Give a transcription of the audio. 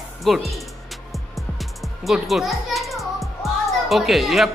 Good. Good, good. Okay, you have.